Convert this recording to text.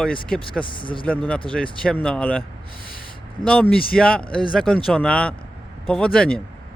Jest kiepska ze względu na to, że jest ciemno, ale no misja zakończona powodzeniem.